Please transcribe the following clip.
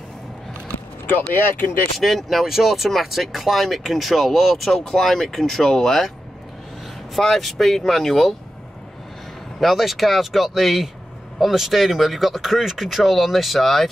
Got the air conditioning. Now it's automatic climate control, auto climate control there. 5-speed manual. Now this car's got the, on the steering wheel, you've got the cruise control on this side.